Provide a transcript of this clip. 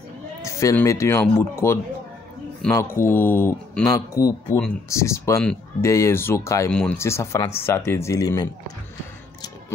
Fèl mete yon bout kòd nan kou poun sispann dèyè zo kay moun. Se sa fanatik sa te di li menm.